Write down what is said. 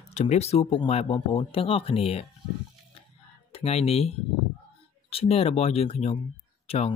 ជំរាបសួរពុកម៉ែបងប្អូនទាំងអស់គ្នាថ្ងៃនេះ Channel របស់យើងខ្ញុំចង់